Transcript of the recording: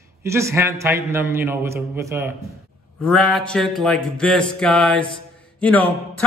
You just hand tighten them, you know, with a ratchet like this, guys. You know,